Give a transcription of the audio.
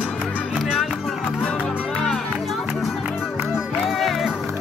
Είναι άλλη χορογραφία ο Ζορμπάς.